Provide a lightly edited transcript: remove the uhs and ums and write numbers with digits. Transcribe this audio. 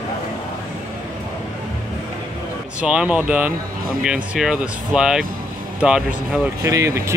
So I'm all done. I'm getting Sierra this flag, Dodgers and Hello Kitty, the